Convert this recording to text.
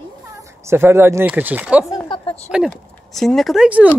Bu sefer de Alina'yı kaçırdık. Oh! Anne, senin ne kadar güzel olmuş.